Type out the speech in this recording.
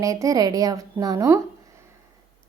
నేనైతే రెడీ అవుతున్నాను.